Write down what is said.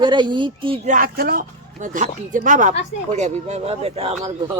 ইট টিট রাখছিল, ধাপিয়েছে বাবা পড়ে যাবি বাবা বেটা আমার ঘর।